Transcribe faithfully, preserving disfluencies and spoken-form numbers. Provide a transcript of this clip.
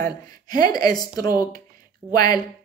Had a stroke while.